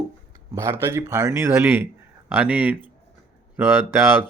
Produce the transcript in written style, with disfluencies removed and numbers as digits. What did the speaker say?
भारताची फाळणी झाली आणि त्या.